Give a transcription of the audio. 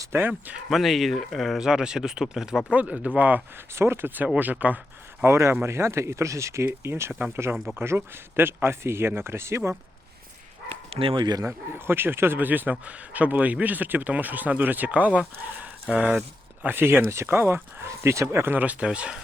Росте. У мене зараз є доступних два сорти: це ожика Ауреа Маргіната і трошечки інша, там теж вам покажу. Теж офігенно красиво. Неймовірно. Хотілося б, звісно, щоб було їх більше сортів, тому що вона дуже цікава, офігенно цікава. Дивіться, як вона росте ось.